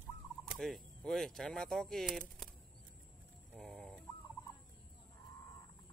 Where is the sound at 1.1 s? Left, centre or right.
Centre.